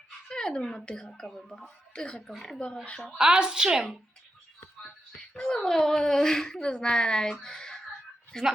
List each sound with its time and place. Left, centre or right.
0.3 s speech: centre
3.2 s a woman's voice: centre
5.3 s speech: centre